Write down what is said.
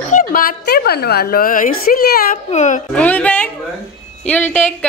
बातें बनवा लो, इसीलिए आप school bag you will take.